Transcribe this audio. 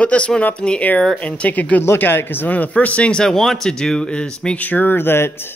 Put this one up in the air and take a good look at it, because one of the first things I want to do is make sure that